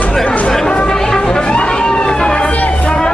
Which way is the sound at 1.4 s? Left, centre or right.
Left.